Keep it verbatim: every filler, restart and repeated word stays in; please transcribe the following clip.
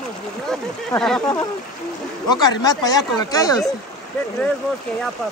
Poco arrimad para allá con aquellos. ¿Qué crees vos que ya pasó?